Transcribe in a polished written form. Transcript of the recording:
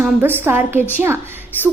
વિસ્તાર કે જ્યાં.